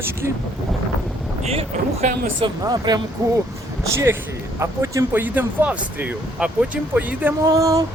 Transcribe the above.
І рухаємося в напрямку Чехії, а потім поїдемо в Австрію, а потім поїдемо.